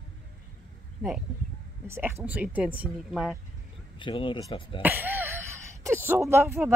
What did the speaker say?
Nee, dat is echt onze intentie niet, maar... Het is wel een rustdag vandaag. Het is zondag vandaag.